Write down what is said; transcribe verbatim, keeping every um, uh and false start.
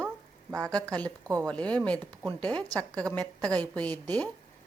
బాగా కలుపుకోవాలి. మెదుపుకుంటే చక్కగా మెత్తగా అయిపోయిద్ది.